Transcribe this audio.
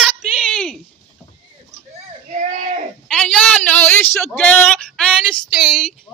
Happy. And y'all know it's your girl, Earnestine.